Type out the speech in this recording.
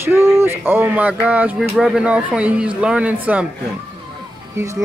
Shoes. Oh my gosh, we rubbing off on you. He's learning something. He's